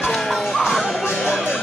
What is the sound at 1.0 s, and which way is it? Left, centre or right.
Music, centre.